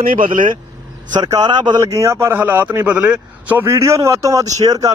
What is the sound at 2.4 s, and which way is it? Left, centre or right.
Speech, right.